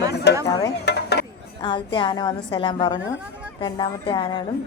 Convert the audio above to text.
കേൾക്കാവേ. ആദ്യത്തെ ആന വന്ന് സലാം പറഞ്ഞു. രണ്ടാമത്തെ ആനയോടും.